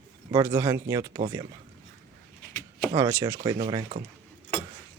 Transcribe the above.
Bardzo chętnie odpowiem. Ale ciężko jedną ręką.